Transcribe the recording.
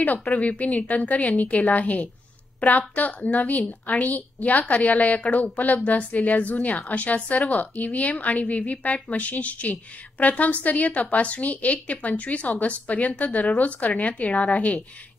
डॉ. विपिन इटनकर यांनी केलं आहे. प्राप्त नवीन आणि या कार्यालयाकडे उपलब्ध असलेल्या जुन्या अशा सर्व EVM आणि VVPAT मशीन्सची प्रथमस्तरीय तपासणी 1 ते 25 ऑगस्टपर्यंत दररोज करण्यात येणार आहे.